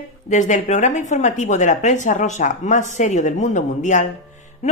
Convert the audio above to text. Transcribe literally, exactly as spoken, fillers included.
Desde el programa informativo de la prensa rosa más serio del mundo mundial,